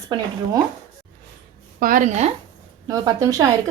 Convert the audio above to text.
பண்ணி விட்டுருவோம். பாருங்கள், ஒரு 10 நிமிஷம் ஆயிருக்கு.